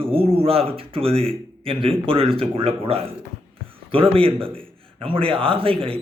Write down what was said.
ஊர் ஊராக சுற்றுவது என்று பொருள் எடுத்துக் கொள்ளக்கூடாது. துறவு என்பது நம்முடைய ஆசைகளை